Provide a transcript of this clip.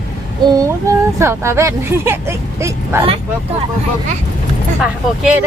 โอ้ สาวตาแว่น เอ้ยเอ้ย ไป โอเค.